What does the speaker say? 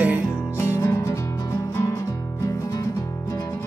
Dance.